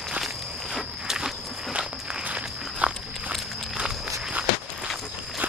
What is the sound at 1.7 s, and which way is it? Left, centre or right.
Walk, right.